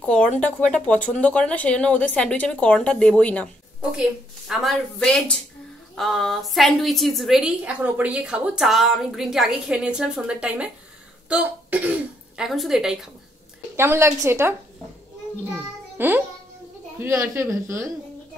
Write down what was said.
কর্নটা খুব একটা পছন্দ করে না, সেই জন্য ওদের স্যান্ডউইচ আমি কর্নটা দেবই না। ওকে, আমার veg sandwich is ready. এখন ওপরে গিয়ে খাবো। চা আমি গ্রিন টি আগেই খেয়ে নিয়েছিলাম সন্ধ্যের টাইমে, তো এখন শুধু এটাই খাবো। কেমন লাগছে এটা? কি আছে ভেতরে?